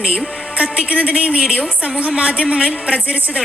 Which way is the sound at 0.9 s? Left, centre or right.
Right.